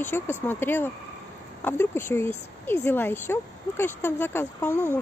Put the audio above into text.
Еще посмотрела, а вдруг еще есть. И взяла еще. Ну, конечно, там заказов полно.